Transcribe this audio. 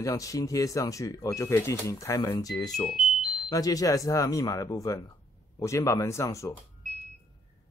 这样轻贴上去哦，就可以进行开门解锁。那接下来是它的密码的部分，我先把门上锁。